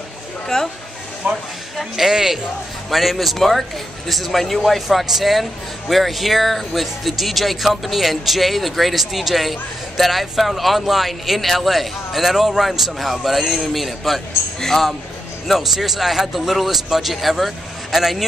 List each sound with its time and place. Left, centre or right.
0.5 s speech: centre
1.2 s speech: right
1.8 s a man's voice: centre